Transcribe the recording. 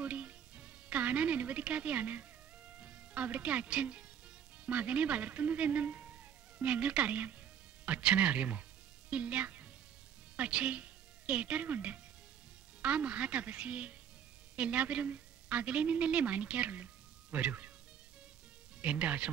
കൂടി കാണാൻ അനുവദിക്കാതെയാണ് അവിടുത്തെ അച്ഛൻ മകനെ വളർത്തുന്നതെന്നും ഞങ്ങൾക്കറിയാം. അച്ഛനെ അറിയാമോ? ഇല്ല, പക്ഷേ കേട്ടറിവുണ്ട്. ആ മഹാതപസ്വിയെ എല്ലാവരും അകലെ നിന്നല്ലേ മാനിക്കാറുള്ളൂ. വരൂ, എന്റെ ആശ്രമം.